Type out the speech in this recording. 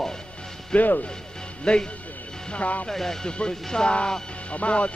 Spirit, nation, complex, and versatile. I'm